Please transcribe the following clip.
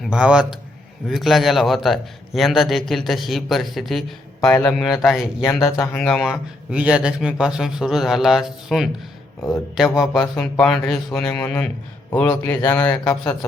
भावात विकला गेला होता. यंदा देखील तशी परिस्थिती पाहायला मिळत आहे. यंदाचा हंगाम हा विजयादशमीपासून सुरू झाला असून तेव्हापासून पांढरे सोने म्हणून ओळखले जाणाऱ्या कापसाचा.